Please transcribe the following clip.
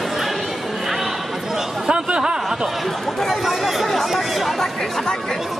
3分半あと。お互いマイナスアタックアタックアタック。